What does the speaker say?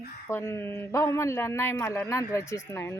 पण भाऊ म्हणला नाही, मला नांदवायचीच नाही.